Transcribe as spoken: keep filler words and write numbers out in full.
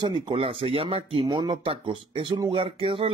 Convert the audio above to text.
San Nicolás, se llama Kimono Tacos. Es un lugar que es